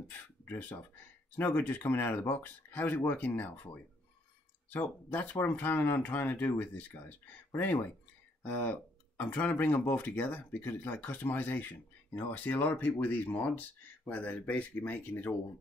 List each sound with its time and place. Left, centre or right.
0.5 s speech: left